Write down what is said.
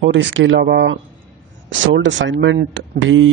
और इसके अलावा सोल्ड असाइनमेंट भी।